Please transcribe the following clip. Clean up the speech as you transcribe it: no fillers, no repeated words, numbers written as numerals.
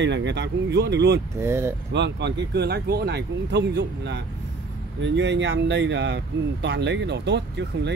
Là người ta cũng giũa được luôn. Thế đấy. Vâng, còn cái cưa lách gỗ này cũng thông dụng là như anh em đây là toàn lấy cái đồ tốt chứ không lấy.